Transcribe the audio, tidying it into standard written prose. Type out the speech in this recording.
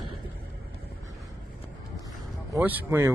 Ось ми.